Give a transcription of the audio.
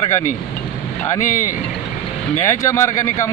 मार्गाने आणि न्यायाच्या मार्गाने काम.